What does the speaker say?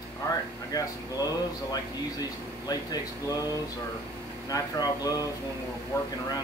Alright, I got some gloves. I like to use these latex gloves or nitrile gloves when we're working around.